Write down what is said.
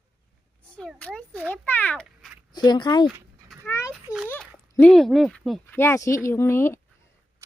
เสียงสีเปล่า เสียงใคร ใช่สี นี่นี่นี่ย่าชิอยู่ตรงนี้